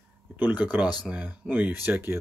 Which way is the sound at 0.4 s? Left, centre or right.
Right.